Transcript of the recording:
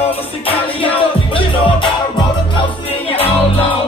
Mr. Cali, what you know about a roller coaster in your own lawn?